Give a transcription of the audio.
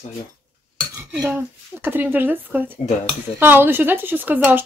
Да. Катрине тоже, да, сказать? Да, обязательно. А, он еще, знаете, что сказал?